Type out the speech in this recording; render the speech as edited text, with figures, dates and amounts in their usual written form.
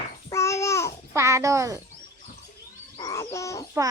પાડલ.